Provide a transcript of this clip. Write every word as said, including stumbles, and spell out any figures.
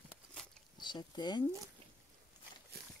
Châtaigne.